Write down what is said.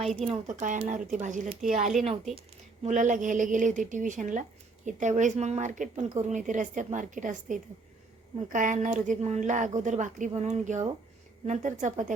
माहिती नव्हतं काय आणणार होते भाजीला, ते आले नव्हते, मुलाला घ्यायला गेले होते ट्युशनला. हे त्यावेळेस मग मार्केट पण करून येते, रस्त्यात मार्केट असतं इथं. मग काय आणणार होते म्हणलं अगोदर भाकरी बनवून घ्यावं, नंतर चपात्या.